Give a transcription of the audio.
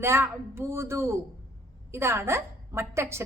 നഅ്ബുദു. ഇതാണ്.